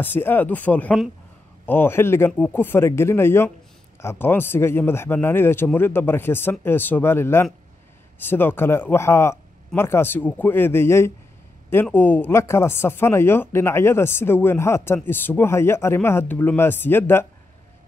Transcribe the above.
Aada u foolxun oo xilligan uu ku faragelinayo aqoonsiga iyo madax bannaanida Jamhuuriyadda Barakeysan ee Somaliland. Sidoo kale waxaa markaasi uu ku eedeeyey in uu la kala safanayo dhinacyada sida weyn haatan isugu haya arrimaha diblomaasiyadda.